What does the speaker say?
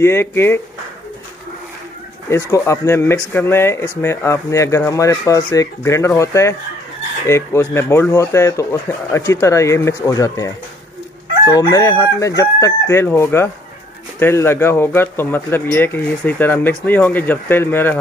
ये कि इसको आपने मिक्स करना है। इसमें आपने अगर हमारे पास एक ग्राइंडर होता है, एक उसमें बाउल होता है, तो उसमें अच्छी तरह ये मिक्स हो जाते हैं। तो मेरे हाथ में जब तक तेल होगा, तेल लगा होगा, तो मतलब ये है कि ये सही तरह मिक्स नहीं होंगे। जब तेल मेरे